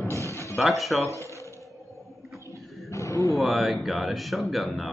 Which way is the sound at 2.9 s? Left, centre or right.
Left.